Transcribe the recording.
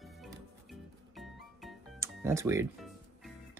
That's weird.